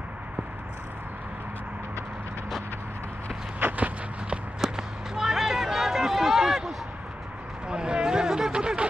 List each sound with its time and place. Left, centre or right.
3.5 s walk: right
4.6 s run: centre
7.6 s a sound: right